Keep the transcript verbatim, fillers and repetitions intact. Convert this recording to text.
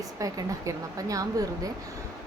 Pack ഉണ്ടാക്കിയിരുന്നു. അപ്പം ഞാൻ വെറുതെ.